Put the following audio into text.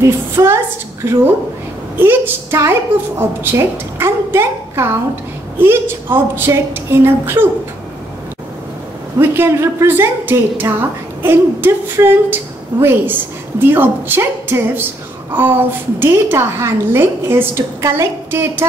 We first group each type of object and then count each object in a group. We can represent data in different ways. The objectives of data handling is to collect data.